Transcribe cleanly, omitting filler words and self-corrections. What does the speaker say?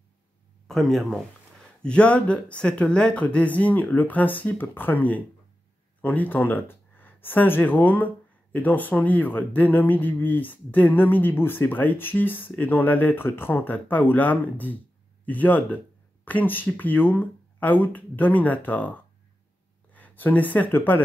Premièrement, Yod, cette lettre désigne le principe premier. On lit en note. Saint Jérôme, et dans son livre De Nominibus Hebraicis et dans la lettre 30 ad Paulam, dit Yod, principium aut dominator. Ce n'est certes pas la